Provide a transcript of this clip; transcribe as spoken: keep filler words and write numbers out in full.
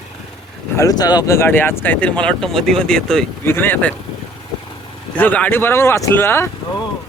हळू चालू आपल्या गाडी. आज काहीतरी मला वाटतं मध्ये मध्ये येतोय, विघ्न येत आहेत. तिथं गाडी बरोबर वाचलं. हो.